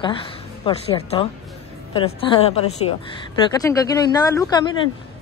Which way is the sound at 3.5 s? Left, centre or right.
Centre.